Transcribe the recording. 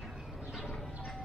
(no speech)